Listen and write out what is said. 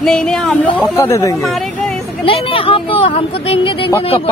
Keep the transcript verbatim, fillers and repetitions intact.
नहीं नहीं, हम लोग पक्का दे देंगे। मारेगा ऐसे। नहीं नहीं, आप तो हमको देंगे देंगे। पक्का। नहीं।